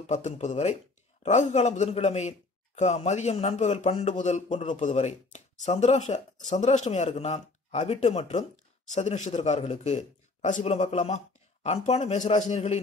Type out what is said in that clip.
10:30 வரை. ராகு காலம் புதன்கிழமை மதியம் நண்பகல் 12 முதல் 1:30 வரை. சந்திராஷ்டமம் யாருக்குன்னா அவிட்ட மற்றும் சதி நட்சத்திரக்காரர்களுக்கு. ராசி பலன் பார்க்கலாமா? அன்பான மேசராசினியர்களை,